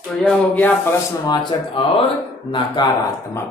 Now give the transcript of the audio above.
तो यह हो गया प्रश्नवाचक और नकारात्मक।